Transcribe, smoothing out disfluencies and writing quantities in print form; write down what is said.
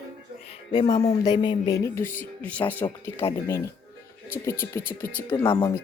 Ve mamom da hemen beni duşa soktu, yıkadı beni. Çıpı çıpı çıpı çıpı mamam.